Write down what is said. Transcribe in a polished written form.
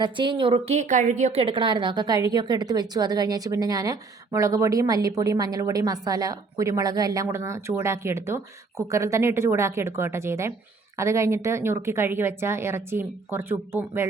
ഇറച്ചി ഞുറുക്കി കഴുകിയൊക്കെ എടുക്കണമായിരുന്നു. അതൊക്കെ കഴുകിയൊക്കെ എടുത്ത് വെച്ചു. അത് കഴിഞ്ഞേച്ച് പിന്നെ ഞാൻ മുളക് പൊടിയും മല്ലിപ്പൊടിയും മഞ്ഞൾപ്പൊടിയും മസാല കുരുമുളക് എല്ലാം കൂടെ ഒന്ന് ചൂടാക്കിയെടുത്തു. കുക്കറിൽ തന്നെ ഇട്ട് ചൂടാക്കി എടുക്കുക കേട്ടോ ചെയ്തേ. അത് കഴിഞ്ഞിട്ട് ഞുറുക്കി കഴുകി വെച്ച ഇറച്ചിയും കുറച്ച് ഉപ്പും വെള്ളവും.